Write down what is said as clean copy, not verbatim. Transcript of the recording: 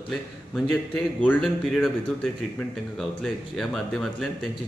म्हणजे ते गोल्डन पिरियडा भितर ते ट्रिटमेंट तांकां गावतले. ह्या माध्यमांतल्यान तेंचे.